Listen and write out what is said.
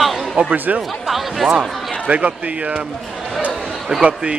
Oh, Brazil. São Paulo, Brazil. Wow. Yeah. They've got the.